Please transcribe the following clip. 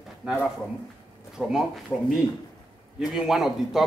Naira from me. Even one of the top.